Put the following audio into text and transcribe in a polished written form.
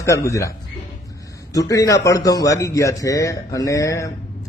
નમસ્કાર ગુજરાત. ચૂંટણીના પડઘમ વાગી ગયા છે અને